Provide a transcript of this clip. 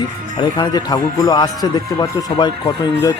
আর এখানে যে ঠাকুরগুলো আসছে দেখতে পাচ্ছ সবাই কত এনজয়।